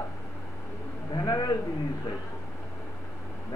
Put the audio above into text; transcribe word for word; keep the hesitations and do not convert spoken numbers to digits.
ভেনারেল disease হয়েছে।